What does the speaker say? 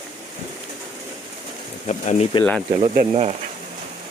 นะครับอันนี้เป็นลานจอดรถด้านหน้า